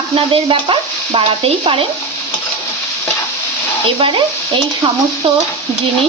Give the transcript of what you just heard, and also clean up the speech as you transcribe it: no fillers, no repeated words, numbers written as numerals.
আপনাদের ব্যাপার, বাড়াতেই পারেন। এবারে এই সমস্ত জিনিস।